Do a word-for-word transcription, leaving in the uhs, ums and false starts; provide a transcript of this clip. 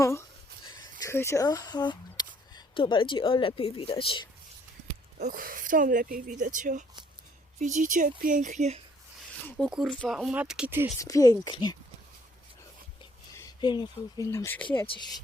O, czekajcie, aha. Tu bardziej, o, lepiej widać. O, w tą lepiej widać, o. Widzicie, jak pięknie. O kurwa, o matki, to jest pięknie. Wiem, nie powinnam przeklinać.